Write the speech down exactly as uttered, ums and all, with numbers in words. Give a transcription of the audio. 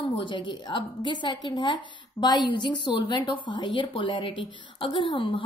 हो जाएगी। अब ये सेकंड है by using solvent of higher polarity. अगर हम।